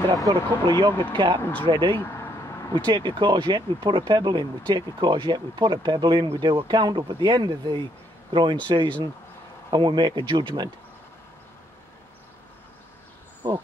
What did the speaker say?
I've got a couple of yoghurt cartons ready. We take a courgette, we put a pebble in, we take a courgette, we put a pebble in, we do a count up at the end of the growing season and we make a judgment.